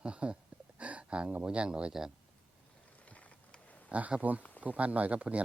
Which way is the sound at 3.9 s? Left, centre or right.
Right.